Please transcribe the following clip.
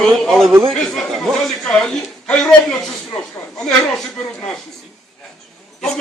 Але великий. Визвати начальника ГАІ, хай роблять щось трошки, а не гроші беруть наші.